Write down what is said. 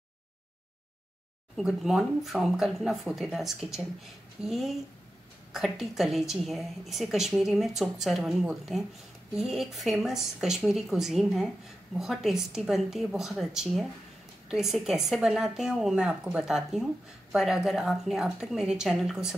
Good morning from Kalpana Fotedar's kitchen. ये खट्टी कलेजी है, इसे कश्मीरी में चोक चरवन बोलते हैं। ये एक फेमस कश्मीरी कुजीन है, बहुत टेस्टी बनती है, बहुत अच्छी है। तो इसे कैसे बनाते हैं वो मैं आपको बताती हूँ। पर अगर आपने अब तक मेरे चैनल को